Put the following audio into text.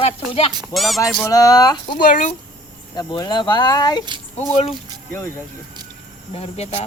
વાત છું જા. બોલો ભાઈ, બોલો. હું બોલું? લે, બોલો ભાઈ. હું બોલું? કેવું છે? 10 રૂપિયા.